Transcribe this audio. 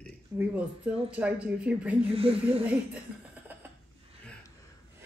We will still charge you if you bring your movie late.